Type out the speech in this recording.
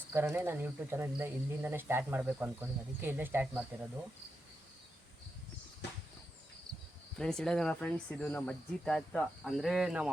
ಅದಕ್ಕೋಸ್ಕರನೇ ನಾನು YouTube channel ಇಲ್ಲಿಂದನೇ ಸ್ಟಾರ್ಟ್ ಮಾಡಬೇಕು ಅಂದ್ಕೊಂಡಿದ್ದೀನಿ. ಅದಕ್ಕೆ ಇಲ್ಲೇ ಸ್ಟಾರ್ಟ್ ಮಾಡ್ತಿರೋದು ಫ್ರೆಂಡ್ಸ್. ಇಡೋದಲ್ಲ ಫ್ರೆಂಡ್ಸ್, ಇದು ನಮ್ಮ ಅಜ್ಜಿ ತಾತ, ಅಂದರೆ ನಮ್ಮ.